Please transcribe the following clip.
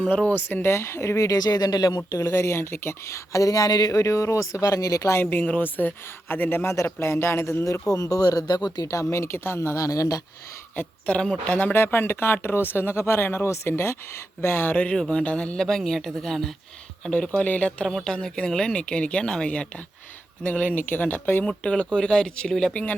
നമ്മൾ റോസിന്റെ ഒരു വീഡിയോ ചെയ്തിട്ടുണ്ടല്ലോ, മുട്ടുകൾ കരിയാണ്ടിരിക്കാൻ. അതിൽ ഞാനൊരു റോസ് പറഞ്ഞില്ലേ, ക്ലൈമ്പിങ് റോസ്, അതിന്റെ മദർ പ്ലാന്റാണ്. ഇതൊന്നൊരു കൊമ്പ് വെറുതെ കുത്തിയിട്ട് അമ്മ എനിക്ക് തന്നതാണ്. കണ്ട എത്ര മുട്ട. നമ്മുടെ പണ്ട് കാട്ടു റോസ് എന്നൊക്കെ പറയണ റോസിന്റെ വേറൊരു രൂപം കണ്ട, നല്ല ഭംഗിയായിട്ടിത് കാണാൻ. കണ്ട ഒരു കൊലയിൽ എത്ര മുട്ട നോക്കി നിങ്ങൾ എണ്ണിക്കും, എനിക്ക് എണ്ണാൻ വയ്യാട്ടാ. നിങ്ങൾ എണ്ണിക്കുക കണ്ട. അപ്പോൾ ഈ മുട്ടുകൾക്ക് ഒരു കരിച്ചിലുമില്ല. അപ്പം ഇങ്ങനെ.